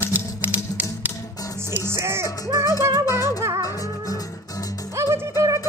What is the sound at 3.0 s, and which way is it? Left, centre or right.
Music, left.